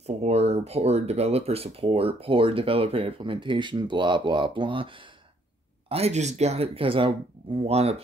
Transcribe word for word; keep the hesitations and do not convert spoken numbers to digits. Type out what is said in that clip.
For poor developer support, poor developer implementation, blah, blah, blah. I just got it because I want to.